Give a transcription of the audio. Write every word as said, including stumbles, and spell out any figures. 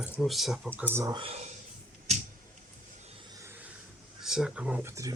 Ну, все показав. Все, кому потрібно.